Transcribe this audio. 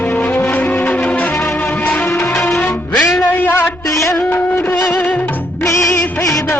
விளையாட்டு என்று நீ செய்த.